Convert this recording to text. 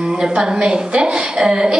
palmette e